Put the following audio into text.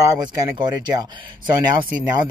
I was going to go to jail. So now, see, now.